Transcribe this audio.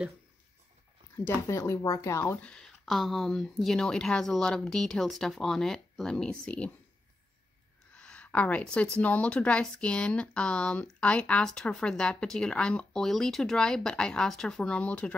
Definitely work out. You know, it has a lot of detailed stuff on it. Let me see. All right, so it's normal to dry skin. I asked her for that particular, I'm oily to dry, but I asked her for normal to dry.